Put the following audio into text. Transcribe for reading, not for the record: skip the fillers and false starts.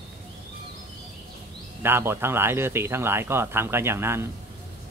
ดาบสทั้งหลายฤาษีทั้งหลายก็ทำกันอย่างนั้น